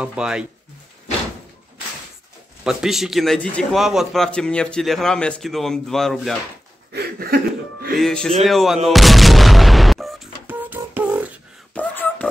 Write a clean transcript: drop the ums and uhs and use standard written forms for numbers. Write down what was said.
Бай. Подписчики, найдите Клаву, отправьте мне в Телеграм, я скину вам 2 рубля. И счастливого Нового года.